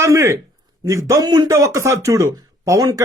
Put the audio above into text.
నీకు దమ్ముంటే ఒక్కసారి చూడు. పవన్.